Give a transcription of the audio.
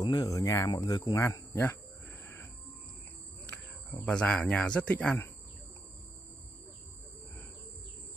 Ở nhà mọi người cùng ăn nhé. Bà già ở nhà rất thích ăn.